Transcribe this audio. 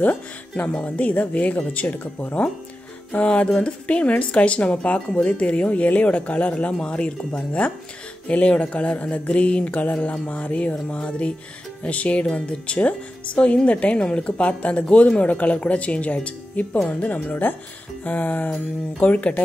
நம்ம வந்து இதை வேக வச்சு எடுக்க போகிறோம். அது வந்து 15 மினிட்ஸ் கழித்து நம்ம பார்க்கும்போதே தெரியும் இலையோட கலரெல்லாம் மாறி இருக்கும் பாருங்கள். இலையோட கலர் அந்த க்ரீன் கலர்லாம் மாறி ஒரு மாதிரி ஷேடு வந்துச்சு. ஸோ இந்த டைம் நம்மளுக்கு பார்த்து அந்த கோதுமையோட கலர் கூட சேஞ்ச் ஆகிடுச்சு. இப்போ வந்து நம்மளோட கொழுக்கட்டை.